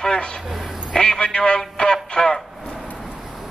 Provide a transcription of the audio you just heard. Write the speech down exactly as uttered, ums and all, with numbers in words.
Office, even your own doctor.